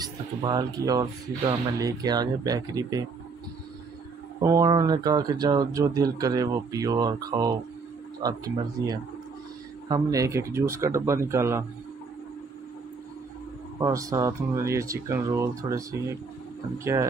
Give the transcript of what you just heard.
इस्तकबाल किया और सीधा हमें लेके आ गए बेकरी पे। उन्होंने कहा कि जो जो दिल करे वो पियो और खाओ, आपकी मर्ज़ी है। हमने एक एक जूस का डब्बा निकाला और साथ में ये चिकन रोल थोड़े से, क्या है।